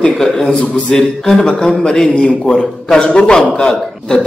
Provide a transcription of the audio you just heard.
Nziguzire kandi bakaba ninkora. Nkajuga Orwamukaaga.